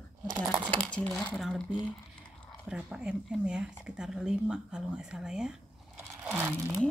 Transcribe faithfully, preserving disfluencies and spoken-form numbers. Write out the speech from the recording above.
Mutiara kecil-kecil ya, kurang lebih berapa mm ya, sekitar lima kalau nggak salah ya. Nah ini.